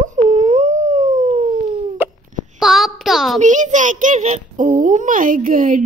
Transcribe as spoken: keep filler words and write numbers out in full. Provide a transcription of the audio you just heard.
Pop top. Me, I can run. Oh my God.